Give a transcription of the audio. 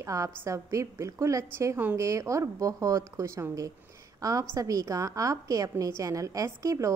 आप सब भी बिल्कुल अच्छे होंगे और बहुत खुश होंगे। आप सभी का आपके अपने channel SK blog.